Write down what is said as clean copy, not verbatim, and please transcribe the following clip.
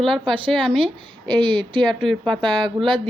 চুলার পাশে আমি এই টিয়াটুইর পাতাগুলা।